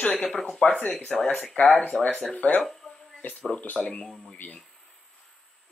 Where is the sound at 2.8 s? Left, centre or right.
Centre.